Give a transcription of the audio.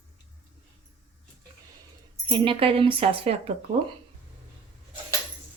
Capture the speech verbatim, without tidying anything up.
ಎಣ್ಣೆ ಕಾಯ್ದ ಮೇಲೆ ಸಾಸಿವೆ ಹಾಕಬೇಕು.